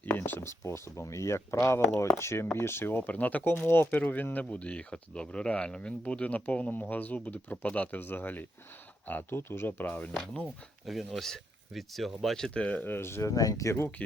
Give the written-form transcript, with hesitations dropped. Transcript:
Іншим способом. І, як правило, чим більший опір, на такому опіру він не буде їхати добре, реально. Він буде на повному газу, буде пропадати взагалі. А тут вже правильно. Ну, він ось від цього, бачите, жирненькі руки.